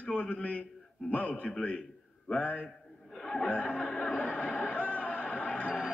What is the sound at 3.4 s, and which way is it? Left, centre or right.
Speech, left.